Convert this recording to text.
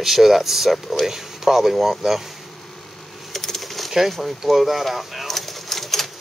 Show that separately. Probably won't though. Okay, let me blow that out now.